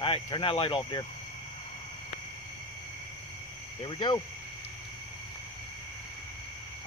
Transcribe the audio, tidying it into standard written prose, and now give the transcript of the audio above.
All right, turn that light off, dear. Here we go.